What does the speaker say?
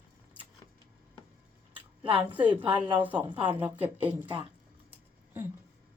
หลาน4,000เรา2,000เราเก็บเองจ้ะ